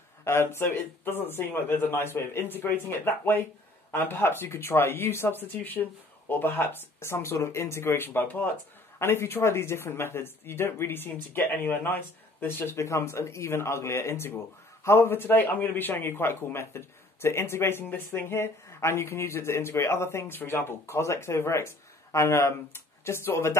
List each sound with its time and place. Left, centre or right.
0.2 s a man's voice: left